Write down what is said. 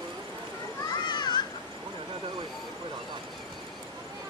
我鸟现在在喂老大。